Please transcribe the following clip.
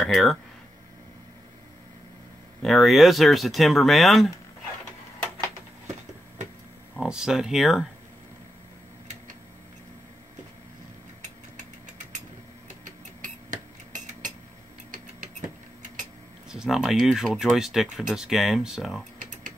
Here. There he is. There's the Timberman. All set here. This is not my usual joystick for this game, so.